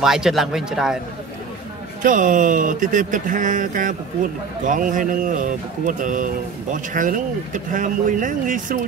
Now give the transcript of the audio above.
បាយចិត្តឡើងវិញច្រើន។ ចុះទីទេគិតថាការប្រកួតកង់ហើយនឹងប្រកួតអំបោះឆៅហ្នឹងគិតថាមួយណាងាយស្រួល?